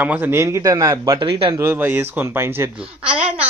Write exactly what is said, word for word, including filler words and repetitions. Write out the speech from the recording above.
నేను గిట్ట నా బట్టలు గిట్ట రోజు వేసుకోను పైన షర్ట్లు. అలా.